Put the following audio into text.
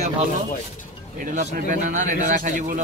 ভালো। এটা হলো আপনার ব্যানানার, এটা রাখা যাবে হলো।